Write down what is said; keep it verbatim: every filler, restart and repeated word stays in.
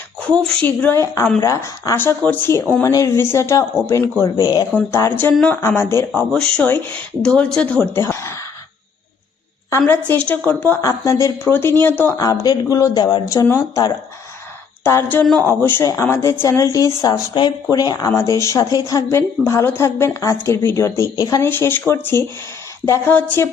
খুব শীঘ্রই আমরা আশা করছি ওমানের ভিসাটা ওপেন করবে। এখন তার জন্য আমাদের অবশ্যই ধৈর্য ধরতে হবে। আমরা চেষ্টা করব আপনাদের প্রতিনিয়ত আপডেটগুলো দেওয়ার জন্য। তার তার জন্য অবশ্যই আমাদের চ্যানেলটি সাবস্ক্রাইব করে আমাদের সাথেই থাকবেন। ভালো থাকবেন। আজকের ভিডিওটি এখানেই শেষ করছি। দেখা হচ্ছে।